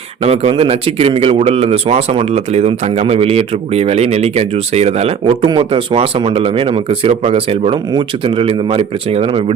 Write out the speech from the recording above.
நமக்கு வந்து நச்சுக்கிருமிகள் உடலில் இந்த சுவாச மண்டலத்தில் எதுவும் தங்காமல் வெளியேற்றக்கூடிய வேலையை நெல்லிக்காய் ஜூஸ் செய்கிறதால ஒட்டுமொத்த சுவாச மண்டலமே நமக்கு சிறப்பாக செயல்படும். மூச்சு திணறல் இந்த மாதிரி பிரச்சனைகள் நம்ம.